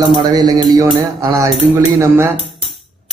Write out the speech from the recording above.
மாடவே இல்லைங்க லியோனு. ஆனால் இதுங்களையும் நம்ம.